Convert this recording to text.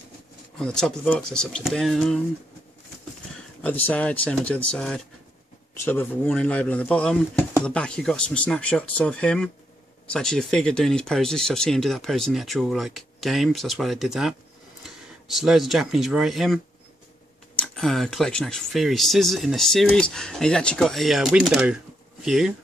On the top of the box, that's upside down. Other side, same as the other side. Just a little bit of a warning label on the bottom. On the back, you've got some snapshots of him. It's actually the figure doing his poses, so I've seen him do that pose in the actual game, so that's why I did that. So loads of Japanese writing. Collection action series in the series, and he's actually got a window view.